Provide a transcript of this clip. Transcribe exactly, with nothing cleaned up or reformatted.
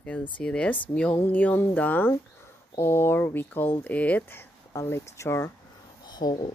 You can see this Myeongnyundang, or we called it a lecture hall.